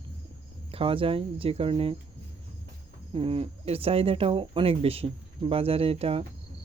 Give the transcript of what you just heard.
খাওয়া যায়, যে কারণে এর চাহিদাটাও অনেক বেশি বাজারে এটা।